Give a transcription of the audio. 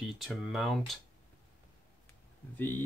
To mount the